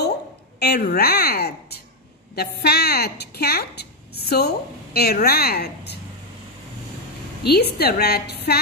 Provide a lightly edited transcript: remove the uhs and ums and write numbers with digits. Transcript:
A rat. The fat cat saw a rat. Is the rat fat?